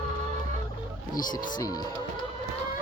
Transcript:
24.